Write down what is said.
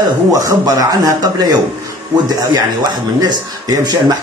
هو خبر عنها قبل يوم. يعني واحد من الناس يمشي المحكمة.